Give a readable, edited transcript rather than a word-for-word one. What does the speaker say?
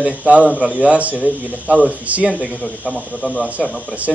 El Estado en realidad y el Estado eficiente, que es lo que estamos tratando de hacer, ¿no?